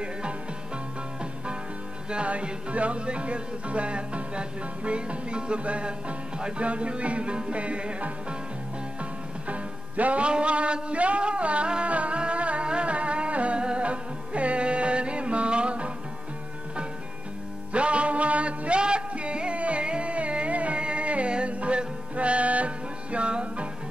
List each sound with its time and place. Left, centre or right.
2.0 s music: right
9.5 s music: right
17.7 s music: right